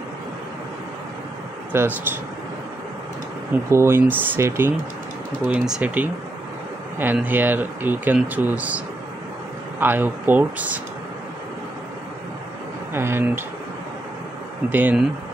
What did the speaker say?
Just go in setting, and here you can choose IO ports, and then